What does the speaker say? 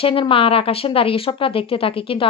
সেনের মা আর আকাশ সেন দাঁড়িয়ে সবটা দেখতে থাকে, কিন্তু।